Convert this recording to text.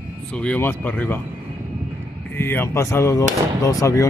Subió más para arriba. Y han pasado dos aviones.